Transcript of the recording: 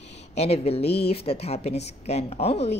And a belief that happiness can only